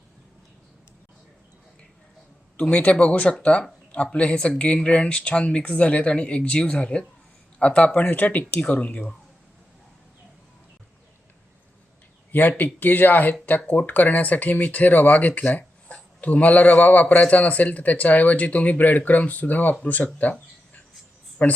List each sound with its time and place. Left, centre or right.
2.6 s speech: centre
12.3 s speech: left
21.4 s speech: left